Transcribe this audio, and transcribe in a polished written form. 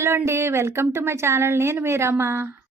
Hello అండి, welcome to my channel. నేను మీ రమ.